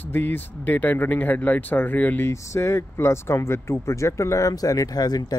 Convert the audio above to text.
These daytime running headlights are really sick, plus come with two projector lamps, and it has